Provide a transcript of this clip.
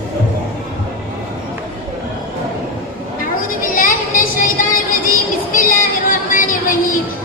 أعوذ بالله من الشيطان الرجيم. بسم الله الرحمن الرحيم.